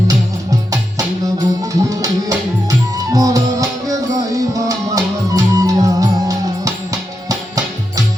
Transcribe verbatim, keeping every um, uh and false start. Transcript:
সোনা বন্ধু রে, মরার আগে যাইবা মারিয়া।